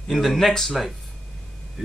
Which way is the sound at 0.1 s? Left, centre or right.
Centre.